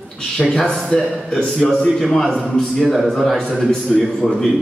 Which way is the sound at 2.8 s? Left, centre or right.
Centre.